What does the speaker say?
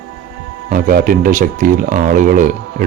ആ കാറ്റിന്റെ ശക്തിയിൽ ആളുകൾ.